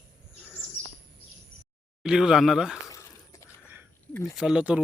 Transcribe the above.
राहणारा मी चाललो तर.